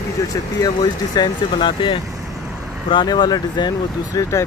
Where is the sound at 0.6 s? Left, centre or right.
Left.